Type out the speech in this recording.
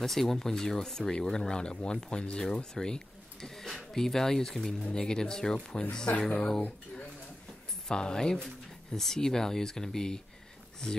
Let's say 1.03. We're going to round up 1.03. B value is going to be negative 0.05, and C value is going to be